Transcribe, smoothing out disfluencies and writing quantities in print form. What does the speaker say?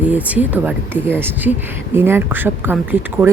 দিয়েছি, তো বাড়ির দিকে আসছি। ডিনার সব কমপ্লিট করে।